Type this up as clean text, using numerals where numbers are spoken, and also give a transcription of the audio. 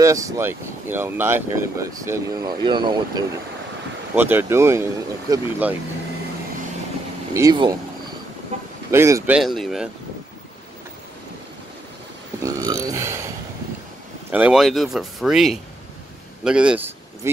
Dress like, you know, nice and everything, but still, you don't know what they're doing. It could be like evil. Look at this Bentley, man. And they want you to do it for free. Look at this.